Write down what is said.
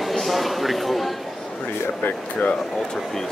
Pretty cool, pretty epic altarpiece.